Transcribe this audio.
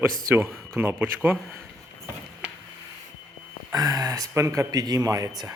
Ось цю кнопочку. Спинка підіймається.